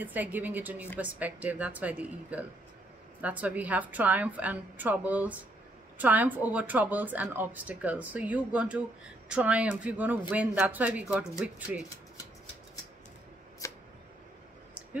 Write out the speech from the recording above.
It's like giving it a new perspective. That's why the eagle. That's why we have triumph and troubles, triumph over troubles and obstacles. So you're going to triumph, you're going to win. That's why we got victory. You're